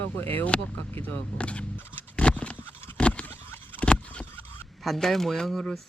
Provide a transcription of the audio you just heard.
하고 애호박 같기도 하고. 반달 모양으로.